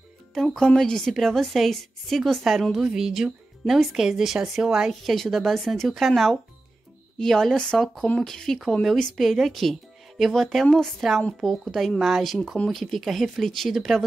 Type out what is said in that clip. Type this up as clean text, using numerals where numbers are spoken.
Então, como eu disse para vocês, se gostaram do vídeo, não esquece de deixar seu like, que ajuda bastante o canal. E olha só como que ficou o meu espelho aqui. Eu vou até mostrar um pouco da imagem, como que fica refletido para